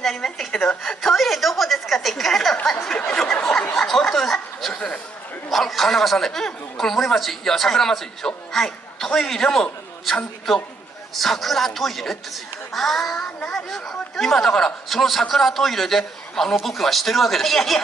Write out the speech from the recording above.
なりましたけど、トイレどこですかって聞かれたの初めて。本当です。それでね、川中さんね、この森町、いや桜祭りでしょ。はい。トイレもちゃんと桜トイレってついてる。ああ、なるほど。今だからその桜トイレで僕がしてるわけですよ。いやいや。